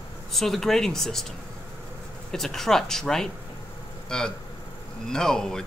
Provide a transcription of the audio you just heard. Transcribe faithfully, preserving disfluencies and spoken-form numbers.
So the grading system. It's a crutch, right? Uh, no.